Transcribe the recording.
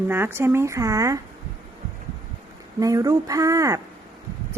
นัขใช่ไหมคะ ในรูปภาพ